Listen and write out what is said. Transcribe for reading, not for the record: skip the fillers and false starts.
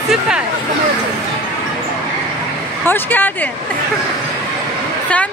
Süper. Hoş geldin. Sen.